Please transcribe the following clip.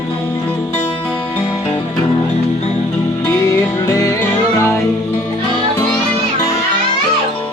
ดีดเลวไร